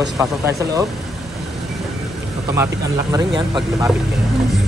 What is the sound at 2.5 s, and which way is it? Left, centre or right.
Speech, centre.